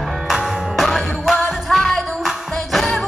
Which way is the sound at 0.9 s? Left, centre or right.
Centre.